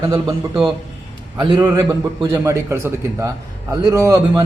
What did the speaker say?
ಬಂದ್ಬಿಟ್ಟು ಅಲ್ಲಿರೋರೇ ಬಂದ್ಬಿಟ್ಟು ಪೂಜೆ ಮಾಡಿ ಕಳ್ಸೋದಕ್ಕಿಂತ ಅಲ್ಲಿರೋ ಅಭಿಮಾನಿ.